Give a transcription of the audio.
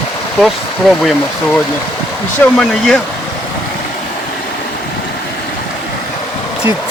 Тож спробуємо сьогодні. І ще в мене є ці.